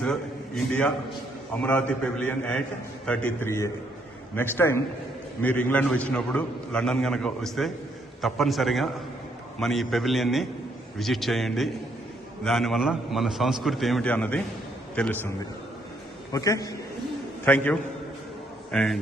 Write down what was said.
India Amaravati Pavilion at 33A. Next time మీరు England వచ్చినప్పుడు, London కనుక వస్తే తప్పనిసరిగా మన ఈ పెవిలియన్ని విజిట్ చేయండి. దానివల్ల మన సంస్కృతి ఏమిటి అన్నది తెలుస్తుంది. Okay, thank you and.